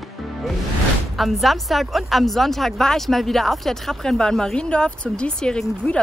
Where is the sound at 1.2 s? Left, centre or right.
Centre.